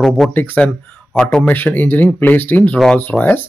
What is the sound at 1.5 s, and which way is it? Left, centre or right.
Speech, left.